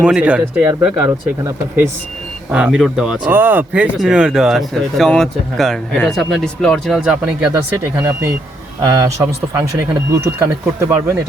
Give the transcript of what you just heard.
Monitor. Airbag, আর হচ্ছে এখানে আপনার ফেস মিরর দেওয়া আছে। ও, ফেস মিরর দেওয়া আছে, চমৎকার। এটা হচ্ছে আপনার ডিসপ্লে অরিজিনাল জাপানি গ্যাদার সেট। এখানে আপনি সমস্ত ফাংশন এখানে ব্লুটুথ কানেক্ট করতে পারবেন। এটা।